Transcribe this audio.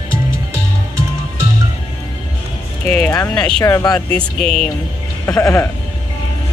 Okay, I'm not sure about this game.